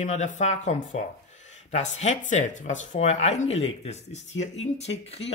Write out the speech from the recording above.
Der Fahrkomfort. Das Headset, was vorher eingelegt ist, ist hier integriert.